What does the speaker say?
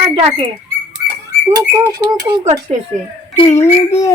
ডাকে, কু কু কু কু করতেছে। হিন্দি।